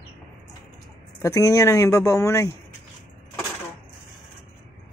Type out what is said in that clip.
Patingin niya ng himbabao mo, Nay.